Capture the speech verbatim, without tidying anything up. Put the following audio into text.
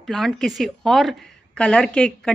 Plant किसी और colour के।